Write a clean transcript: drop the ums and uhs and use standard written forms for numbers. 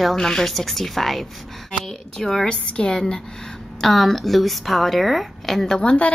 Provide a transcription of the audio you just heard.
Number 65. My Diorskin loose powder, and the one that